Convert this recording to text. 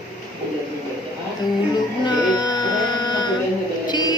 Tulog na.